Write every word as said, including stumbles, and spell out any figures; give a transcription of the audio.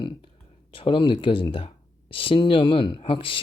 처럼 느껴진다. 신념은 확신.